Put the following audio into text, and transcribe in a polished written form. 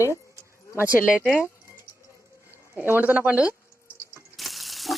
మా చెల్లి అయితే ఏం వండుతున్నా పండు?